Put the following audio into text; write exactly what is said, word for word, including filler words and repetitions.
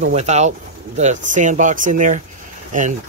Without the sandbox in there. And